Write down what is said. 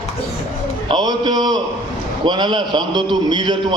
अहो, तो कोणाला सांगतो तू, मी जर तुम्हाला.